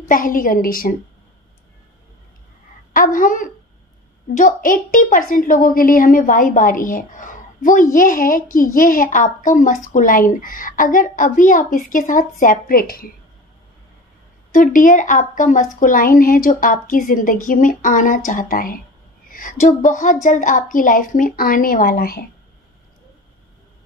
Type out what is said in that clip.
पहली कंडीशन। अब हम जो 80% लोगों के लिए हमें वाइब आ रही है वो ये है कि ये है आपका मस्कुलाइन। अगर अभी आप इसके साथ सेपरेट हैं तो डियर आपका मस्कुलाइन है जो आपकी ज़िंदगी में आना चाहता है, जो बहुत जल्द आपकी लाइफ में आने वाला है।